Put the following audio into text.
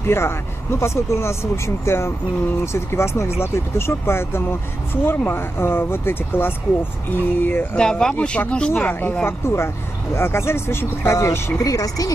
Пера. Ну, поскольку у нас, в общем-то, все-таки в основе золотой петушок, поэтому форма вот этих колосков и Да, вам очень нужна была. Их фактура оказались очень подходящими. Три растения.